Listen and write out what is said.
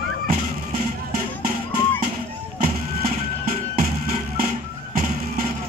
(no speech)